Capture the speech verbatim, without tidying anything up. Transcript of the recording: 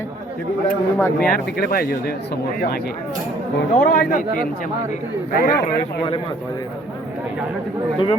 तुम्ही यार तिकडे पाहिजे होते, समोर मागे. तुम्ही त्यांच्या मागे. तुम्ही.